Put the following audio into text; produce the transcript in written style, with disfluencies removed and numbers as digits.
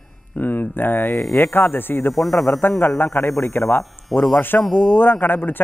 ஏகாதசி இது போன்ற விரதங்கள்லாம் கடைபிடிக்கிறவா ஒரு வருஷம் பூரா கடைபிடிச்சா.